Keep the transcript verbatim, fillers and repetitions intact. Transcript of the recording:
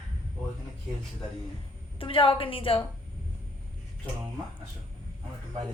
ও এখানে খেলছে দাঁড়িয়ে। তুমি যাও, ওকে নিয়ে যাও। চলো মাম্মা, আসো, আমরা একটু বাইরে।